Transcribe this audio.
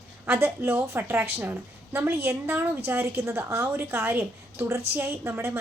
അത് law of attraction ആണ്. നമ്മൾ എന്താണോ വിചാരിക്കുന്നത് ആ ഒരു കാര്യം തുടർച്ചയായി നമ്മുടെ